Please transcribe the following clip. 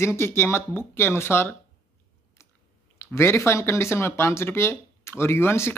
जिनकी कीमत बुक के अनुसार very fine condition में 5 रुपये और यूएनसी।